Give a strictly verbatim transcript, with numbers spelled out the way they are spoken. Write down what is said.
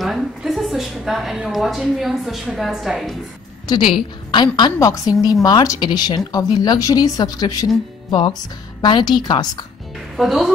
This is Sushmita and you're watching me on Sushmita's Diaries. Today, I'm unboxing the March edition of the luxury subscription box Vanity Cask. For those